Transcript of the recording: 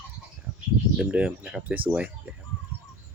เดิมๆนะครับสวยๆนะครับ